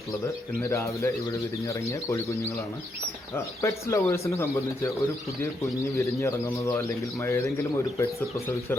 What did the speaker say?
ഉള്ളത് ഇന്ന് രാവിലെ ഇവിടെ വിരിഞ്ഞിറങ്ങിയ കോഴിക്കുഞ്ഞുങ്ങളാണ്. പെറ്റ്സ് ലവേഴ്സിനെ സംബന്ധിച്ച് ഒരു പുതിയ കുഞ്ഞ് വിരിഞ്ഞിറങ്ങുന്നതോ അല്ലെങ്കിൽ ഏതെങ്കിലും ഒരു പെറ്റ്സ്.